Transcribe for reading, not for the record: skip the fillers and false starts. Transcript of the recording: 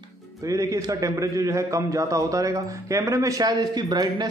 तो ये देखिए इसका टेम्परेचर जो है कम ज़्यादा होता रहेगा। कैमरे में शायद इसकी ब्राइटनेस